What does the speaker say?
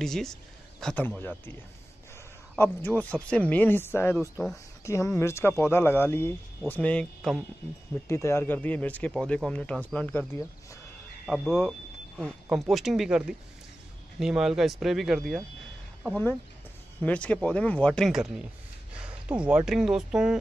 Disease ख़त्म हो जाती है। अब जो सबसे मेन हिस्सा है दोस्तों कि हम मिर्च का पौधा लगा लिए, उसमें कम मिट्टी तैयार कर दी, मिर्च के पौधे को हमने ट्रांसप्लांट कर दिया, अब कंपोस्टिंग भी कर दी, नीम ऑयल का स्प्रे भी कर दिया। अब हमें मिर्च के पौधे में वाटरिंग करनी है। तो वाटरिंग दोस्तों